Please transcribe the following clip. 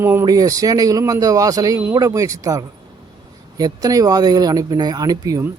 அவனுடைய சேனைகளும் அந்த வாசலை மூட முயற்சித்தார்கள். எத்தனை வாதைகளை அனுப்பியும்.